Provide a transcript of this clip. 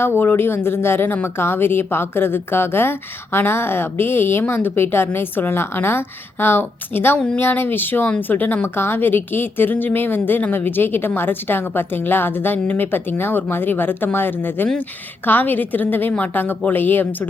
ஓடோடி வந்திருந்தாரு நம்ம காவேரியை பார்க்குறதுக்காக. ஆனால் அப்படியே ஏமாந்து போயிட்டாருன்னே சொல்லலாம். ஆனால் இதான் உண்மையான விஷயம் அப்படின்னு சொல்லிட்டு நம்ம காவேரிக்கு தெரிஞ்சுமே வந்து நம்ம விஜய்கிட்ட மறைச்சிட்டாங்க பார்த்தீங்களா? அதுதான் இன்னுமே பார்த்தீங்கன்னா ஒரு மாதிரி வருத்தமாக இருந்தது. காவேரி திருந்தவே மாட்டாங்க போலயே அப்படின்னு சொல்லிட்டு.